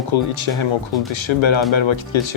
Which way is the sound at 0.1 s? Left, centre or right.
Left.